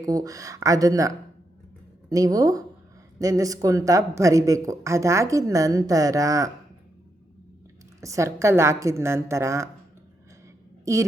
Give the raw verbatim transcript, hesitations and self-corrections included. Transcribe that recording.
ಅದನ್ನು ನೀವು ನೆನೆಸ್ಕೊತ ಬರಿಬೇಕು. ಅದಾಗಿದ ನಂತರ, ಸರ್ಕಲ್ ಹಾಕಿದ ನಂತರ ಈ.